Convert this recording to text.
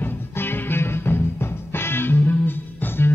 (no speech)